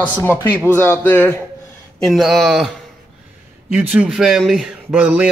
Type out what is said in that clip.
To my peoples out there in the YouTube family, Brother Leon.